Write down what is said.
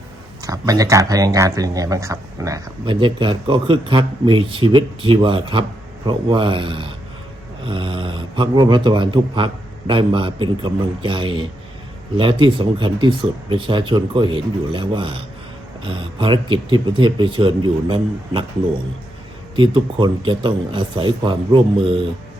ครับบรรยากาศภายในงานเป็นยังไงบ้างครับคุณอาครับ บรรยากาศก็คึกคักมีชีวิตชีวาครับ เพราะว่า พรรคร่วมรัฐบาลทุกพรรคได้มาเป็นกำลังใจ และที่สำคัญที่สุดประชาชนก็เห็นอยู่แล้วว่า ภารกิจที่ประเทศเผชิญอยู่นั้นหนักหน่วง ที่ทุกคนจะต้องอาศัยความร่วมมือ